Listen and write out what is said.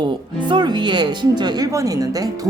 솔 위에 심지어 1번이 있는데.